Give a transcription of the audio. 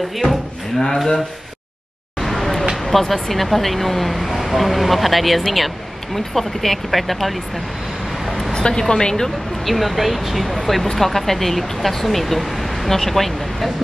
Viu? De nada. Pós-vacina, passei numa padariazinha muito fofa que tem aqui perto da Paulista. Estou aqui comendo e o meu date foi buscar o café dele, que tá sumido. Não chegou ainda.